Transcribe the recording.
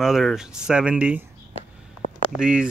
Another 70. These